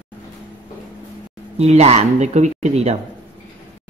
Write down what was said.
Đi làm thì có biết cái gì đâu.